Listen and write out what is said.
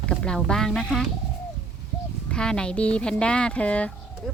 กับเราบ้างนะคะ ท่าไหนดีแพนด้าเธอ